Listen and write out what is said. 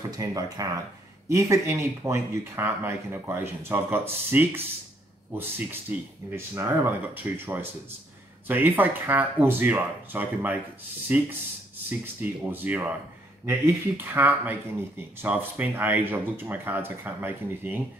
Pretend I can't. If at any point you can't make an equation, so I've got 6 or 60 in this scenario, I've only got two choices. So if I can't, or 0, so I can make 6, 60 or 0. Now, if you can't make anything, so I've spent age, I've looked at my cards, I can't make anything.